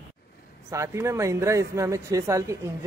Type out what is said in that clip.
साथ ही में महिंद्रा इसमें हमें 6 साल की इंजन।